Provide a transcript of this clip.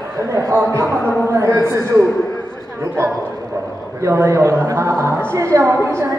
对哦，看的部分。因为这就有保有保。有了有了，好好，谢谢我们评审的。